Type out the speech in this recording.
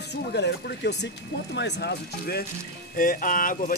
Chuva, galera, porque eu sei que quanto mais raso tiver, a água vai